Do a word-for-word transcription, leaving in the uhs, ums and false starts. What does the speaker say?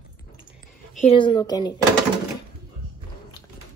He doesn't look anything like me.